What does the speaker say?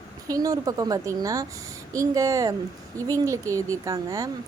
இன்னொரு பக்கம் பார்த்திங்கன்னா இங்கே இவங்களுக்கு எழுதியிருக்காங்க.